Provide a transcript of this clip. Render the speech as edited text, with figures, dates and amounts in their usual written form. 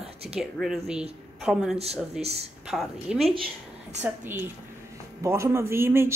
To get rid of the prominence of this part of the image. It's at the bottom of the image.